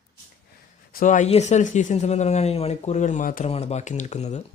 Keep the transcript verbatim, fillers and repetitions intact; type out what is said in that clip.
So I S L season seven തുടങ്ങാൻ ഇനി മണിക്കൂറുകൾ മാത്രമാണ് ബാക്കി നിൽക്കുന്നത്.